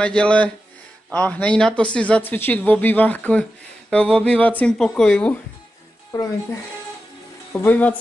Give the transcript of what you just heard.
Neděle a není na to si zacvičit v obývacím pokoju. Promiňte. V obývacím.